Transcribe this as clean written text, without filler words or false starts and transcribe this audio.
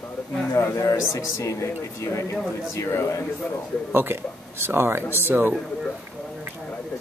No, there are 16 if you include 0 and full. Okay, so all right, so.